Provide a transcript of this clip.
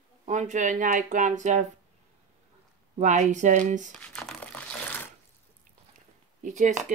109 grams of raisins. You're just